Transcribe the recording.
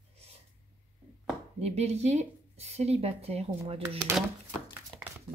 Les béliers célibataires au mois de juin.